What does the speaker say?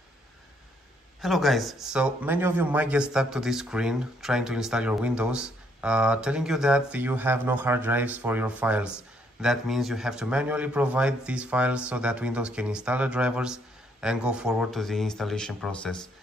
Hello guys, so many of you might get stuck to this screen trying to install your Windows, telling you that you have no hard drives for your files. That means you have to manually provide these files so that Windows can install the drivers and go forward to the installation process.